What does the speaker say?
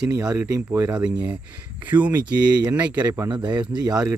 யாருக்கிட்டையும் போயிடாதீங்க. ஹியூமிக்கு எண்ணெய் கரைப்பான்னு தயவு செஞ்சு யாருக்கிட்டையும்.